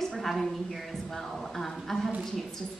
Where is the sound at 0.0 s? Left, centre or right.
Centre.